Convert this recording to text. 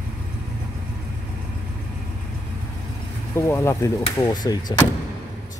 But what a lovely little four-seater.